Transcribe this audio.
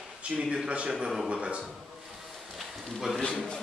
Cine pentru aceea, vă rog, votați. Împotrivă?